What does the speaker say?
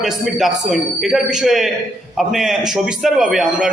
Press meet ডাকছেন, এটার বিষয়ে আপনি সবিস্তারভাবে আমরা।